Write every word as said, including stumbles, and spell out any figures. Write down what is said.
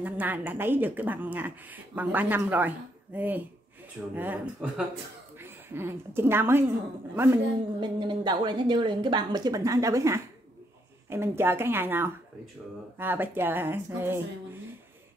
Năm nay đã lấy được cái bằng bằng ba năm rồi. Đây. À, chừng nào mới mới mình mình mình đậu là nó đưa liền cái bằng mà chứ mình hả đâu biết hả? Hay mình chờ cái ngày nào? Phải chờ. À, phải chờ. Đây.